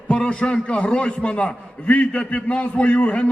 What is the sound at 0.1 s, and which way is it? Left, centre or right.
A man's voice, left.